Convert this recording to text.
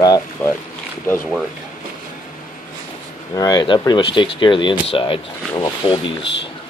But it does work. Alright, that pretty much takes care of the inside. I'm going to fold these.